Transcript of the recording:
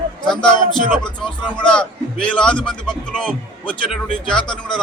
చందా వంశీలో ప్రతి సంవత్సరం కూడా వేలాది మంది భక్తులు వచ్చేటటువంటి జాతరను కూడా.